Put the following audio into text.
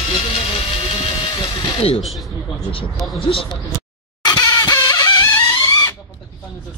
I już. Wyszedł. Widzisz?